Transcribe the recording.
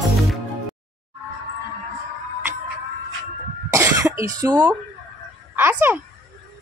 Issue, ଆସେ।